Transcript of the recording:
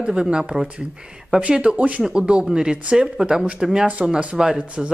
На противень. Вообще это очень удобный рецепт, потому что мясо у нас варится.